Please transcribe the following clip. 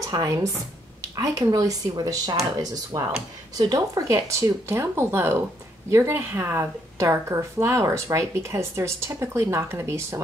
Sometimes I can really see where the shadow is as well. So don't forget to, down below, you're going to have darker flowers, right? Because there's typically not going to be so